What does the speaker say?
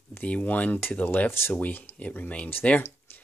the 1 to the left, so it remains there.